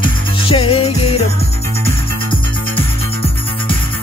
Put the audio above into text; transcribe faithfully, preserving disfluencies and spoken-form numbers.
Shake it up.